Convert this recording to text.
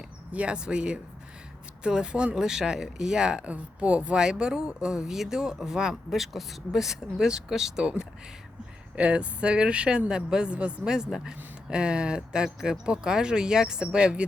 Я свої телефон лишаю. Я по вайберу відео вам безкоштовно, совершенно безвозмездно так покажу, як себе.